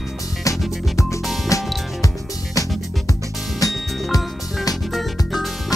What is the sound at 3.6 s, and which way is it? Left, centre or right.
Music, left.